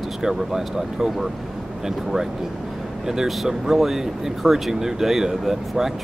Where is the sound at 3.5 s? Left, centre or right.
Centre.